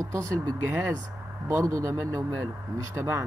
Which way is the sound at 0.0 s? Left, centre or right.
Right.